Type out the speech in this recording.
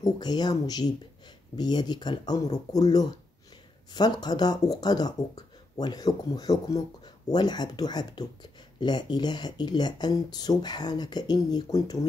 يا مجيب، بيدك الأمر كله، فالقضاء قضاؤك، والحكم حكمك، والعبد عبدك، لا إله إلا أنت، سبحانك إني كنت.